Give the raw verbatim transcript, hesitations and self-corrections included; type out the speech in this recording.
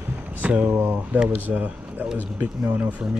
So uh, that was uh, that was big no-no for me.